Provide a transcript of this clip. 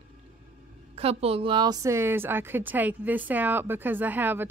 Couple of glosses. I could take this out because I have a